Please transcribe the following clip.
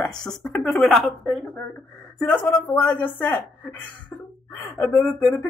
Suspended without pay. See, that's what I just said. And then it.